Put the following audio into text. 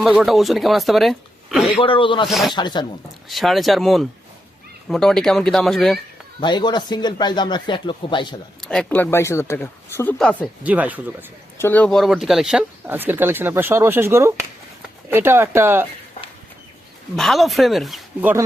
নম্বর গরুটা ওজন কেমন আসতে পারে? এই গোটার ওজন আছে ভাই 4.5 মন। 4.5 মন। মোটামুটি কেমন কি দাম আসবে? ভাই, এই গোটার সিঙ্গেল প্রাইস দাম রাখছি 1,22,000। 1,22,000 টাকা। সুযোগ তো আছে। জি ভাই, সুযোগ আছে। চলে যাবো পরবর্তী কালেকশন। আজকের কালেকশন আপনার সর্বশেষ গরু। এটাও একটা ভালো ফ্রেমের গঠন।